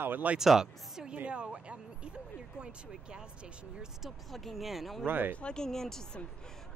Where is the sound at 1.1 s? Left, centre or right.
Right.